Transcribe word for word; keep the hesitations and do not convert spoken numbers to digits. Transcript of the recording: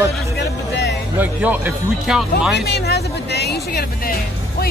Just get a bidet. Like, yo, if we count my... Pokimane has a bidet. You should get a bidet. Wait.